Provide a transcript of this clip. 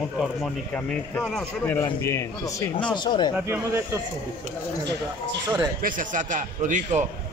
Molto armonicamente nell'ambiente. Sì, no, Assessore. L'abbiamo detto subito. Assessore, questa è stata, lo dico,